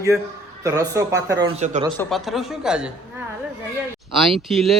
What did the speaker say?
ગયો તો રસો પાથરવાનો છે, તો રસો પાથરવો શું કે આજે? હા, હાલો જઈએ. અહીંથી લે.